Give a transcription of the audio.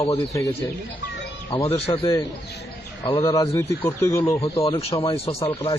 অবধি থেকেছে। আমাদের সাথে আলাদা রাজনীতি করতে গেলেও হয়তো অনেক সময় সোশ্যাল।